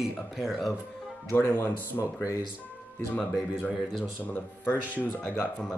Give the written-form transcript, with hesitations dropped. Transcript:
A pair of Jordan 1 Smoke Grays. These are my babies right here. These are some of the first shoes I got from my